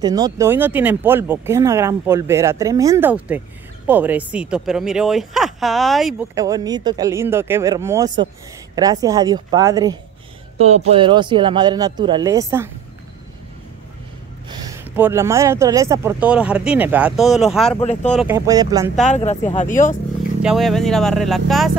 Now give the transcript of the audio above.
No, hoy no tienen polvo, que es una gran polvera, tremenda usted. Pobrecitos, pero mire hoy, ay, qué bonito, qué lindo, qué hermoso. Gracias a Dios Padre Todopoderoso y a la Madre Naturaleza. Por la Madre Naturaleza, por todos los jardines, ¿verdad? Todos los árboles, todo lo que se puede plantar, gracias a Dios. Ya voy a venir a barrer la casa.